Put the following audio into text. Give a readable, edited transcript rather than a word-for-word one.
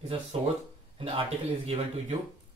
Is a source and the article is given to you.